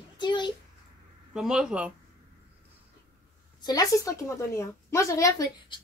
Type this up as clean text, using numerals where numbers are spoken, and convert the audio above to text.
Tuerie. Bah, moi, ça. C'est l'assistant qui m'a donné. Hein. Moi, j'ai rien fait.